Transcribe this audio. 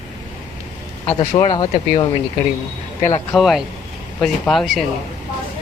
આ તો સોડા હોતે પીવા માંડી ઘડીમાં. પેલા ખવાય પછી ભાવશે નહીં.